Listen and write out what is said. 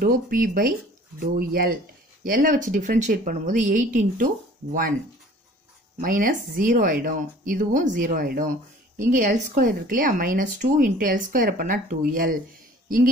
Dow P by dow L. எல்லை வச்சு differentiate பண்ணும்போது 8 into 1 minus 0 ஆகிடும். இதுவும் 0 ஆகிடும். இங்கே எல் ஸ்கொயர் இருக்கு இல்லையா? Minus 2 into L square பண்ணால் 2L. இங்கே.